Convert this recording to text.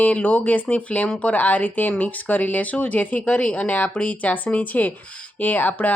લો ગેસની ફ્લેમ પર આ રીતે મિક્સ કરી લેશું, જેથી કરી અને આપણી ચાસણી છે એ આપણા